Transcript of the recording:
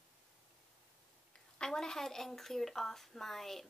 I went ahead and cleared off my